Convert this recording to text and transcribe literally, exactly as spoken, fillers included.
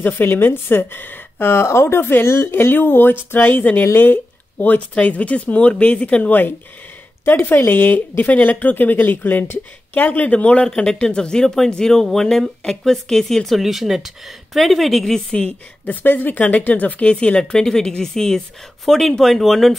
Of elements. Uh, out of L, L U O H thrice and L A O H thrice, which is more basic and why? thirty-five A, define electrochemical equivalent. Calculate the molar conductance of zero point zero one m aqueous K C L solution at twenty-five degrees C. The specific conductance of K C L at twenty-five degrees C is fourteen point one one.